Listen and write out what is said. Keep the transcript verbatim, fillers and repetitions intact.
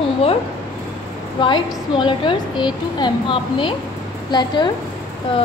Homework, write small letters A to M. आपने letter.